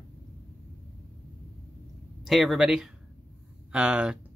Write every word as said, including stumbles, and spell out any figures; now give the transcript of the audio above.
Hey everybody. Uh,